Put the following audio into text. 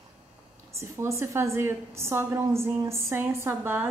Se fosse fazer só grãozinho sem essa base,